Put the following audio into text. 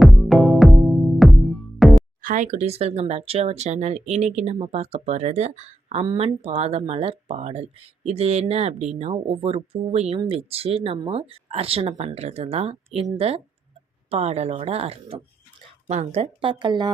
Hi குட்டீஸ், welcome back to our channel. இன்றைக்கி நம்ம பார்க்க போகிறது அம்மன் பாதமலர் பாடல். இது என்ன அப்படின்னா, ஒவ்வொரு பூவையும் வச்சு நம்ம அர்ச்சனை பண்ணுறது தான் இந்த பாடலோட அர்த்தம். வாங்க பார்க்கலாம்.